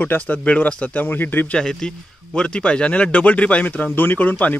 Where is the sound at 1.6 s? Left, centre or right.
Centre; by 4.6 s left.